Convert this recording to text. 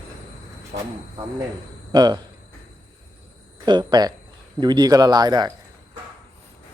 ปั๊มแน่น เออ เออ แปลก อยู่ดีก็ละลายได้